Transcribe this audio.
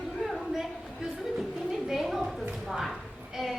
Duruyorum ve gözümü diktiğim bir B noktası var.